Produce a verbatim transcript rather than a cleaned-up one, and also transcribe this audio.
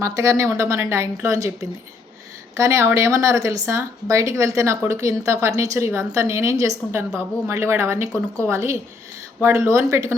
అత్తగారినే ఉండమనండి ఆ ఇంట్లో అని చెప్పింది. కానీ ఆవిడ ఏమన్నారో తెలుసా? బయటికి వెళ్తే నా కొడుకు ఇంత ఫర్నిచర్ ఇవంతా నేనేం చేసుకుంటాను బాబు, మళ్ళీ వాడు అవన్నీ కొనుక్కోవాలి, వాడు లోన్ పెట్టుకున్న.